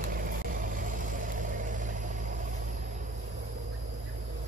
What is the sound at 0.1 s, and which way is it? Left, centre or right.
Vehicle, right.